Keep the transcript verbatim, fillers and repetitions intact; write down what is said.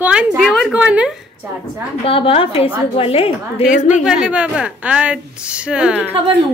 कौन देवर कौन है? चाचा बाबा, फेसबुक वाले। फेसबुक वाले बाबा, अच्छा। उनकी खबर।